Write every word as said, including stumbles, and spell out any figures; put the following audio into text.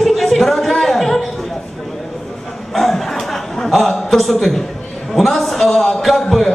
Дорогая! А, то, что ты. У нас а, как бы.